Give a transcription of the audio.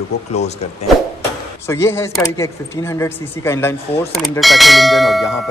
को क्लोज करते हैं। सो ये है इस गाड़ी का एक 1500 सीसी का inline 4 cylinder petrol engine और यहाँ पर।